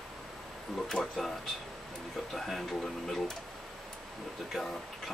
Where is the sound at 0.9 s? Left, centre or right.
Centre.